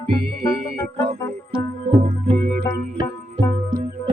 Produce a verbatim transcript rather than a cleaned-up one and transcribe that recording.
কবে ফকিরি।